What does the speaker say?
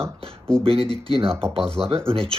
Bu Benediktina papazları öne çıkıyor.